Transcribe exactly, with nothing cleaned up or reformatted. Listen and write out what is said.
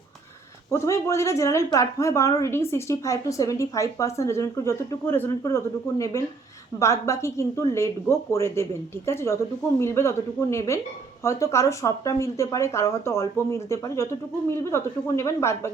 প্রথমেই বলে দিলে জেনারেল প্ল্যাটফর্মে বানানো reading sixty five to seventy five percent resonate করে, যতটুকু রেজোনেট করে ততটুকু নেবেন, বাদ বাকি কিন্তু let go করে দেবেন, ঠিক আছে? যতটুকু মিলবে ততটুকু নেবেন, হয়তো কারো সবটা মিলতে পারে, কারো হয়তো অল্প মিলতে পারে, যতটুকু মিলবে ততটুকু নেবেন, বাদ বাকি।